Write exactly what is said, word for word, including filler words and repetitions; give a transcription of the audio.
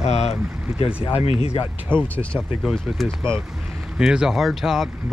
Um, because, I mean, he's got totes of stuff that goes with this boat. It is a hardtop.